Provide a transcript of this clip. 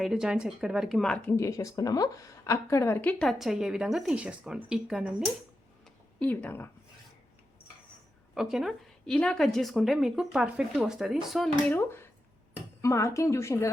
Side joints ఎక్కడి వరకు marking చేసేసుకున్నామో అక్కడి వరకు టచ్ అయ్యే విధంగా తీసేసుకోండి. ఇక్కడ నుండి ఈ విధంగా, ఓకేనా? ఇలా కట్ చేసుకుంటే మీకు పర్ఫెక్ట్గా వస్తుంది. సో మీరు మార్కింగ్ చూసింది కదా.